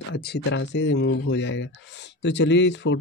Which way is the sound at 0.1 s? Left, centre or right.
Left.